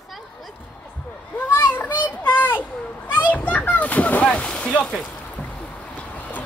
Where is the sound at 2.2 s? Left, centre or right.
Left.